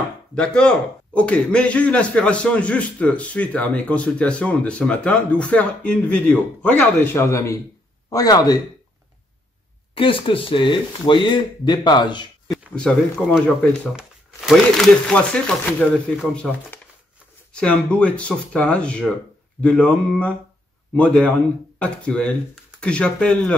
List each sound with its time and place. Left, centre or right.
0.3 s a man's voice: centre
9.9 s speech: left
12.7 s a man's voice: centre